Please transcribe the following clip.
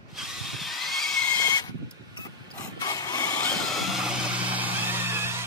(no speech)